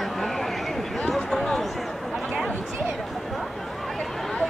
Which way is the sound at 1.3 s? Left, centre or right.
Centre.